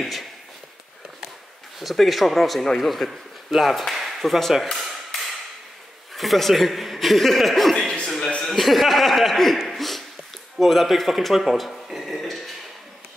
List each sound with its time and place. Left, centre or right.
0.0 s speech: centre
1.8 s speech: centre
7.7 s a sound: centre
8.4 s speech: centre
9.7 s a sound: centre
10.6 s speech: centre